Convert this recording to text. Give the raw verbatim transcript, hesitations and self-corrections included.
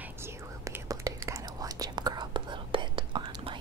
You will be able to kind of watch him grow up a little bit on my